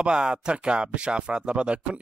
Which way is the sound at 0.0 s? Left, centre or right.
Centre.